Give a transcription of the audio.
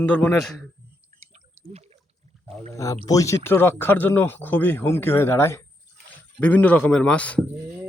সুন্দরবনের বৈচিত্র্য রক্ষার জন্য খুবই হুমকি হয়ে দাঁড়ায় বিভিন্ন রকমের মাছ।